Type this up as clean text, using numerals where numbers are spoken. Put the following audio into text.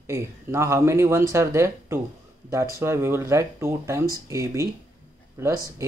A. Now how many ones are there? 2. That's why we will write 2 times AB plus